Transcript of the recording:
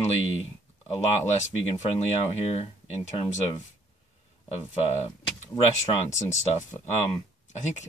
A lot less vegan friendly out here in terms of restaurants and stuff. I think